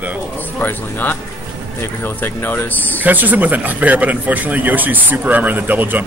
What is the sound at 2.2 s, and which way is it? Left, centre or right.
Speech, left.